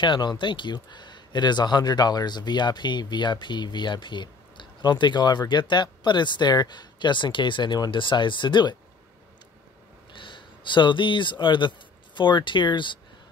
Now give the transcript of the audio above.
Channel and thank you, it is $100 VIP, VIP, VIP. I don't think I'll ever get that, but it's there just in case anyone decides to do it. So these are the four tiers.